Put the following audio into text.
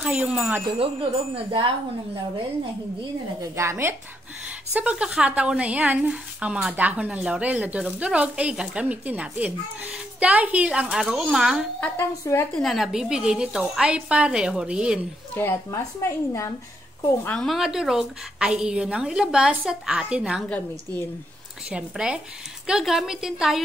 Kayong mga durog-durog na dahon ng laurel na hindi na nagagamit? Sa pagkakataon na yan, ang mga dahon ng laurel na durog-durog ay gagamitin natin. Dahil ang aroma at ang swerte na nabibigay nito ay pareho rin. Kaya't mas mainam kung ang mga durog ay iyon ang ilabas at atin ang gamitin. Siyempre, gagamitin tayo.